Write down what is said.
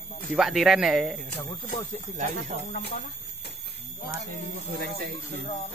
Iwak tiren nek. Lah iki mau sik dicatat wong enom kono. Mati goreng saiki.